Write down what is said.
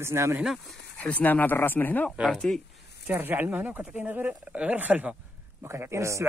حبسناها من هنا، حبسناها من هذا الراس من هنا، عرفتي، ترجع الماء هنا وكتعطينا غير الخلفة، ما كتعطينا.